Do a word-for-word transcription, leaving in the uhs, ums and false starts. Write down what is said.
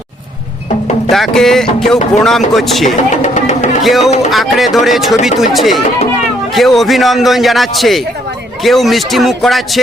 তাকে কেউ প্রণাম করছে, কেউ আঁকড়ে ধরে ছবি তুলছে, কেউ অভিনন্দন জানাচ্ছে, কেউ মিষ্টিমুখ করাচ্ছে।